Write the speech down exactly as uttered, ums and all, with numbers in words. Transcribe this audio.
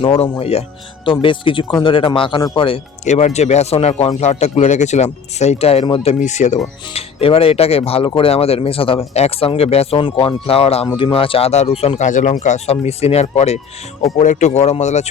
নরম হয়ে যায়। তো বেশ কিছুক্ষণ ধরে এটা মাখানোর পরে এবার যে বেসন আর কর্নফ্লাওয়ারটা গুলে রেখেছিলাম সেইটা এর মধ্যে মিশিয়ে দেবো। এবারে এটাকে ভালো করে আমাদের মেশাতে হবে একসঙ্গে। বেসন, কর্নফ্লাওয়ার, আমুদি মাছ, আদা, রসুন, কাঁচা লঙ্কা সব মিশিয়ে নেওয়ার পরে ওপরে একটু গরম মশলা।